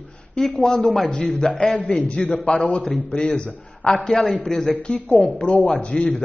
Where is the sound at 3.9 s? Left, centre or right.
Centre.